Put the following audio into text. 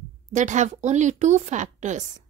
that have only two factors.